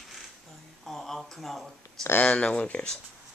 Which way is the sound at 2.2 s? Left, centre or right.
Left.